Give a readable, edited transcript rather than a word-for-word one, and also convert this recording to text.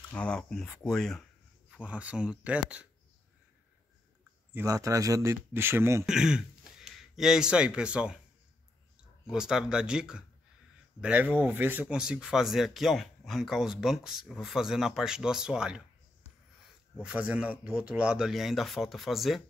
Olha lá como ficou aí, ó. Forração do teto. E lá atrás já deixei montado. E é isso aí, pessoal. Gostaram da dica? Breve eu vou ver se eu consigo fazer aqui, ó. Arrancar os bancos. Eu vou fazer na parte do assoalho. Vou fazer do outro lado ali, ainda falta fazer.